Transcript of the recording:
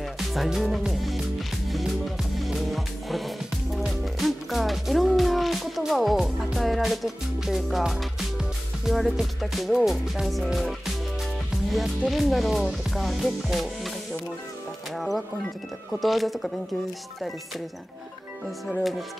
座右の銘、自分の中でこれはこれこそ。なんかいろんな言葉を与えられてというか言われてきたけど、ダンスなんでやってるんだろうとか結構昔思ってたから、小学校の時とかことわざとか勉強したりするじゃん。でそれを見つけ